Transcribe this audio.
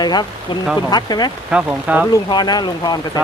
ครับคุณ ครับผม ทักใช่ไหม ครับผมครับ ผมลุงพรนะลุงพรเกษตร